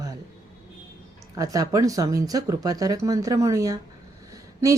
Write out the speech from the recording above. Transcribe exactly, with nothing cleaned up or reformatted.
व्हाल. आता आपण स्वामींचा कृपातारक मंत्र म्हणूया.